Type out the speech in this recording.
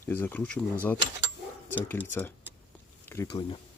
І закручуємо назад це кільце кріплення.